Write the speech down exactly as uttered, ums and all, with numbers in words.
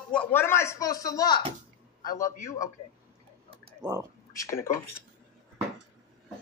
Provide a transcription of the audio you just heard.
What, what am I supposed to love? I love you? Okay. Okay, okay. Wow. Just gonna go.